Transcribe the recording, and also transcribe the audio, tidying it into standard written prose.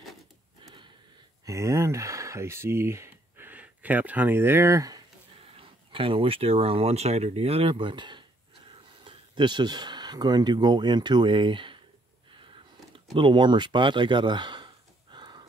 And I see capped honey there. Kind of wish they were on one side or the other, but this is going to go into a little warmer spot. I got a